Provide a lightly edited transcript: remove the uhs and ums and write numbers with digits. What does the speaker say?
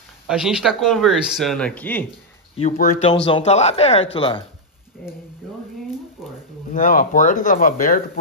A gente tá conversando aqui e o portãozão tá lá aberto lá. É, entrou alguém na porta hoje. Não, a porta tava aberta, o